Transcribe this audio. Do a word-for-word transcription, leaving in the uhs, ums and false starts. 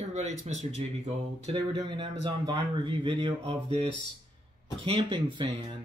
Hey everybody, it's Mister J B Gold. Today we're doing an Amazon Vine review video of this camping fan.